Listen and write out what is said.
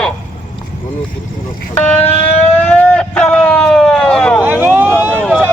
চলো।